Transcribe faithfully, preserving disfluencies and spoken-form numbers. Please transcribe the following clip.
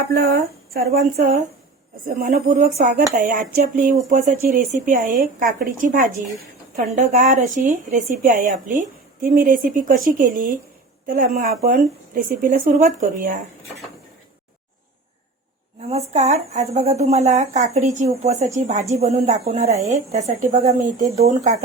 आपलं सर्वांचं असं मनपूर्वक स्वागत आहे. आजची आपली उपवासाची रेसिपी आहे काकडीची भाजी. थंडगार अशी रेसिपी आहे आपली. ती मी रेसिपी कशी केली, चला मग आपण रेसिपीला सुरुवात करूया. नमस्कार, आज बघा तुम्हाला काकडीची उपवासाची भाजी बनवून दाखवणार आहे. त्यासाठी बघा मी इथे दोन काकडी.